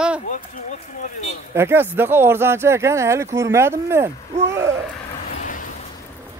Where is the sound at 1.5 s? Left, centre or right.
Centre.